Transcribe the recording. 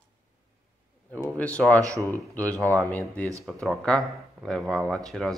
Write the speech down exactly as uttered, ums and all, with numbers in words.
Eu vou ver se eu acho dois rolamentos desses para trocar, levar lá, tirar as